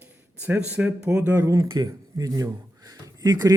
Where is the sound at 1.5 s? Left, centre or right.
Right.